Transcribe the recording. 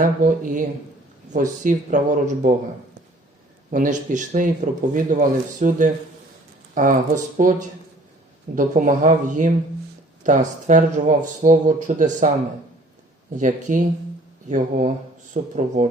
Небо і восів праворуч Бога. Вони ж пішли і проповідували всюди, а Господь допомагав їм та стверджував слово чудесами, які його супроводжували.